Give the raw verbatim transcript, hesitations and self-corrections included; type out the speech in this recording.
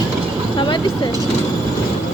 সবাই দিছে।